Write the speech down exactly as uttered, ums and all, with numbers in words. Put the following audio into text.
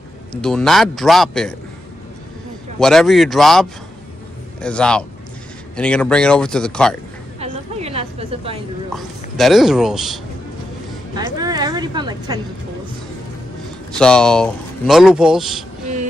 Do not drop it. Whatever you drop is out. And you're gonna bring it over to the cart. I love how you're not specifying the rules. That is rules. I've already, I already found like ten loopholes. So, no loopholes. Mm.